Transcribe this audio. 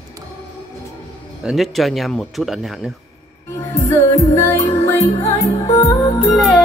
Nhất cho anh em một chút âm nhạc nhé. Giờ này mình anh bước.